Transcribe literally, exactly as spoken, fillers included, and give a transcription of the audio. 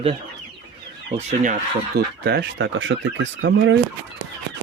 Овсенятко тут теж. Так, а що таке з камерою?